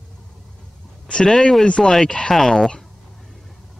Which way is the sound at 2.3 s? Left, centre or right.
Centre.